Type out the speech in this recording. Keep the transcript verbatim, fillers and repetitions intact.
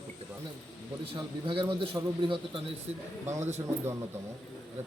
করতে পারে। মানে বরিশাল বিভাগের মধ্যে সর্ববৃহৎ ট্যানারি, বাংলাদেশের মধ্যে অন্যতম। এটা।